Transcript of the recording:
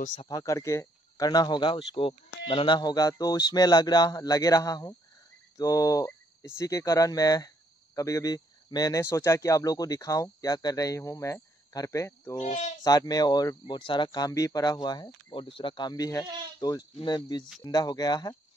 सफा करके करना होगा, उसको बनाना होगा, तो उसमें लगे रहा हूँ। तो इसी के कारण मैं कभी कभी मैंने सोचा कि आप लोगों को दिखाऊं क्या कर रही हूँ मैं घर पे। तो साथ में और बहुत सारा काम भी पड़ा हुआ है और दूसरा काम भी है, तो उसमें जिंदा हो गया है।